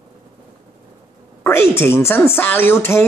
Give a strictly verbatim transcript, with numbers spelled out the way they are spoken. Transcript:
Greetings and salutations.